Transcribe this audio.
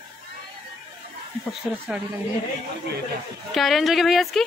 खूबसूरत साड़ी लग रही है। क्या रेंज होगी भैया इसकी?